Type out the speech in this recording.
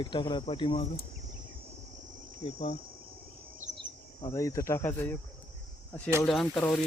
एक टाकलाय पाठीमागं. हे पहा, आता इथं टाकायचं एक. असे एवढ्या अंतरावर.